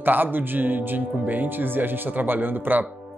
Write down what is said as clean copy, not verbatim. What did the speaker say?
De incumbentes e a gente está trabalhando para